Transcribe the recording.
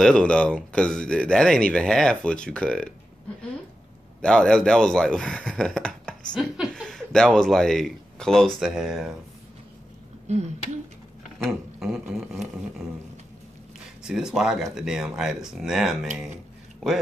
Little though, because that ain't even half what you cut. Mm-mm. That was like that was like close to half. Mm-hmm. See, this is why I got the damn itis now, man. Where